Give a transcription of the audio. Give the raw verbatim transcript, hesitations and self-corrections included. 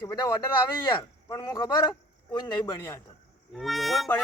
બધા ઓર્ડર આવે યાર, પણ હું ખબર કોઈ નહીં બની તો. એવું? કોઈ બને.